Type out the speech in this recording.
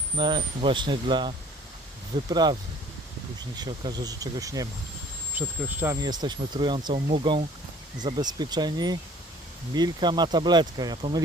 Właśnie dla wyprawy. Później się okaże, że czegoś nie ma. Przed kleszczami jesteśmy trującą mugą zabezpieczeni. Milka ma tabletkę. Ja pomyliłem.